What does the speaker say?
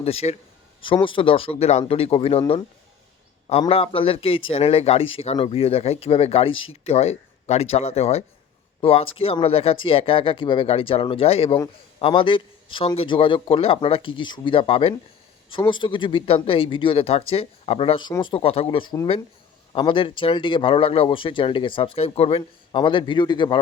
দেশের সমস্ত দর্শকদের আন্তরিক অভিনন্দন। আমরা আপনাদেরকে এই চ্যানেলে গাড়ি শেখানোর ভিডিও দেখাই, কীভাবে গাড়ি শিখতে হয়, গাড়ি চালাতে হয়। তো আজকে আমরা দেখাচ্ছি একা একা কীভাবে গাড়ি চালানো যায় এবং আমাদের সঙ্গে যোগাযোগ করলে আপনারা কী কী সুবিধা পাবেন, সমস্ত কিছু বৃত্তান্ত এই ভিডিওতে থাকছে। আপনারা সমস্ত কথাগুলো শুনবেন। আমাদের চ্যানেলটিকে ভালো লাগলে অবশ্যই চ্যানেলটিকে সাবস্ক্রাইব করবেন, আমাদের ভিডিওটিকে ভালো।